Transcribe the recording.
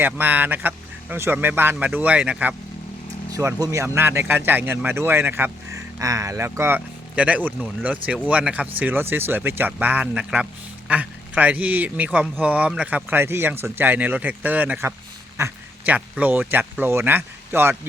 บมานะครับ ต้องชวนแม่บ้านมาด้วยนะครับ ชวนผู้มีอำนาจในการจ่ายเงินมาด้วยนะครับ แล้วก็จะได้อุดหนุนรถเสี่ยอ้วนนะครับ ซื้อรถสวยๆไปจอดบ้านนะครับอ่ะใครที่มีความพร้อมนะครับ ใครที่ยังสนใจในรถแทรกเตอร์นะครับอ่ะจัดโปรจัดโปรนะ จอด